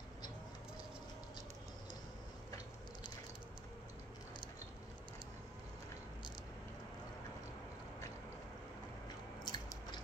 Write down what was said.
(no speech)